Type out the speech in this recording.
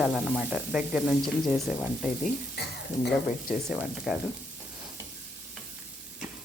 అన్నమాట. దగ్గర నుంచి చేసే వంట ఇది, సిమ్లో పెట్టి చేసే వంట కాదు.